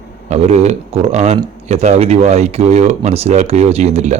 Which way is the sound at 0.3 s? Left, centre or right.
Right.